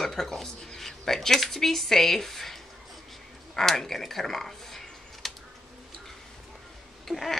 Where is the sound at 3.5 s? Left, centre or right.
Centre.